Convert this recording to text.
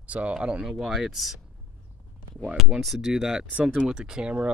So I don't know why it wants to do that. Something with the camera.